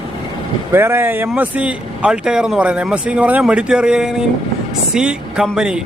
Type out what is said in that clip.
വേറെ MSC Altair എന്ന് പറയുന്നത്, MSC എന്ന് പറഞ്ഞാൽ Mediterranean see company.